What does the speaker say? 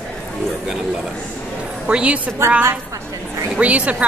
You are going to love it. Were you surprised? One last question, sorry. Were you surprised?